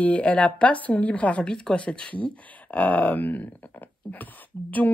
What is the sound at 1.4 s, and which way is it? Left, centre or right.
Speech, left.